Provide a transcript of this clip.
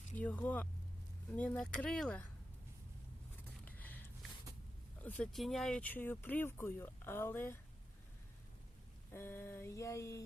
Його не накрила затіняючою плівкою, але я її.